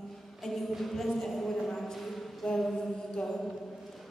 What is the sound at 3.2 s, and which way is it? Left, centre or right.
Mantra, centre.